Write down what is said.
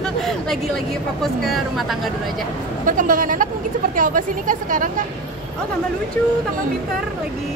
Lagi fokus ke rumah tangga dulu aja. Perkembangan anak mungkin seperti apa sih nih Kak sekarang Kak? Oh, tambah lucu, tambah pintar, lagi.